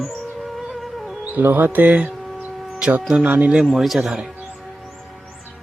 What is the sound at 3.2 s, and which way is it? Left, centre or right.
Speech, right.